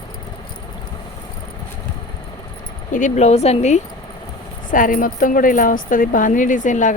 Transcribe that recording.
ఇది బ్లౌజ్ అండి. శారీ మొత్తం కూడా ఇలా వస్తుంది, బాందిని డిజైన్ లాగా.